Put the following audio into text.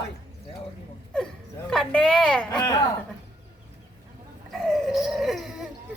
கண்ணே.